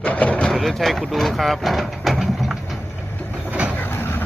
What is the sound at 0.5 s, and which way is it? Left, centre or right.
Speech, centre.